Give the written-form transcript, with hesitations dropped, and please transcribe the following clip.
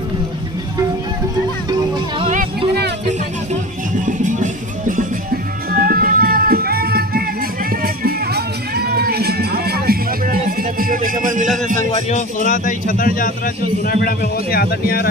सीधा वीडियो देखे बर मिलत हे संगवारी हो, सोनादाई छतर जात्रा जो सुनाबेड़ा में होत हे, आदरणीय।